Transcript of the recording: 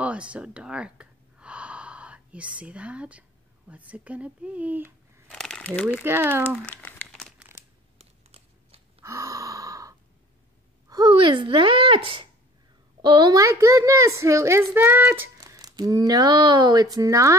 Oh, it's so dark. You see that? What's it gonna be? Here we go. Who is that? Oh my goodness, who is that? No, it's not.